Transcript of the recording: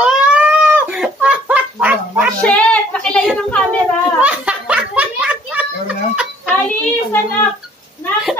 Shit! Pakilayo ng camera. Meron na? Ali, stand up! Nak,